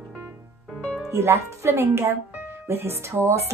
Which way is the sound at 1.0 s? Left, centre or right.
Right.